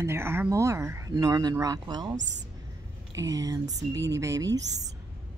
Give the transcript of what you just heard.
And there are more Norman Rockwells and some Beanie Babies.